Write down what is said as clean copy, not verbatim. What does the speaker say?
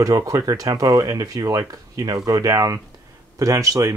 To a quicker tempo, and if you like, you know, go down, potentially.